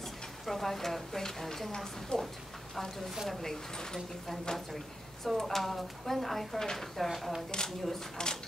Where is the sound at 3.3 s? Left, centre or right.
Centre.